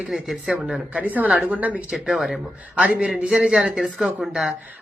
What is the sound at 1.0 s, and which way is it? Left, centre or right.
Speech, right.